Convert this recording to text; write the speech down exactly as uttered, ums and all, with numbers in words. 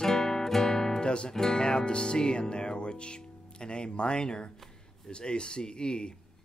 Doesn't have the C in there, which in A minor is A C E.